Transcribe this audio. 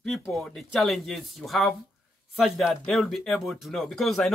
people the challenges you have such that they will be able to know? Because I